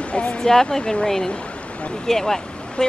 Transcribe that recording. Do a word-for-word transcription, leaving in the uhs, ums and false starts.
It's definitely been raining. You get what? Clear.